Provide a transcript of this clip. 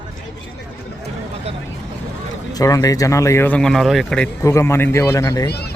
చూడండి జనాలు ఏ విధంగా ఉన్నారో. ఇక్కడ ఎక్కువగా మన ఇండియా వాళ్ళేనండి.